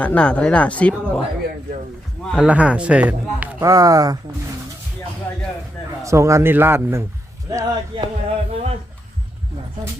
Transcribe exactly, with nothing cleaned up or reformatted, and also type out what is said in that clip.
หน้าเท่าไหร่หน้าสิบบ่ อันละห้าแสนป้า สองอันนี่ล้านหนึ่ง